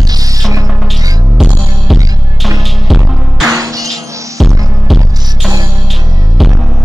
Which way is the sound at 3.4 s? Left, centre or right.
Right.